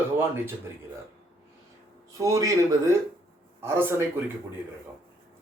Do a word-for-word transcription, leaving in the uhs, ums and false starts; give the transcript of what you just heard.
பகவான் நீச்சம் பெறுகிறார். சூரியன் என்பது அரசனை குறிக்கக்கூடிய கிரகம்.